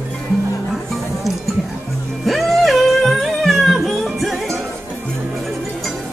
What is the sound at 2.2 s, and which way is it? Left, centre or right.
Music, centre.